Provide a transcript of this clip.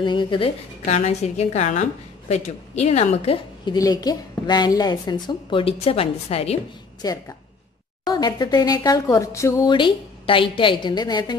നിങ്ങൾക്കിത് ശരിക്കും കാണാൻ പറ്റും. ഇനി നമുക്ക് ഇതിലേക്ക് വാനില എസൻസും പൊടിച്ച പഞ്ചസാരയും ചേർക്കാം. നേരത്തേതിനേക്കാൾ കുറച്ചുകൂടി ടൈറ്റ് ആയിട്ടുണ്ട്. നേരത്തെ.